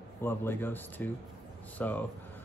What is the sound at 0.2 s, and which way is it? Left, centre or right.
Speech, centre.